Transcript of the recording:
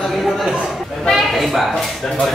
Kaiba.